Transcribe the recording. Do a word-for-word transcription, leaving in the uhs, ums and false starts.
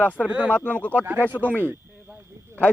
রাস্তার ভিতরে মাতলাম কট্টি খাইছো তুমি?